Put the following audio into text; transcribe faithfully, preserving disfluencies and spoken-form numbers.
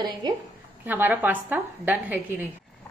करेंगे कि हमारा पास्ता डन है कि नहीं।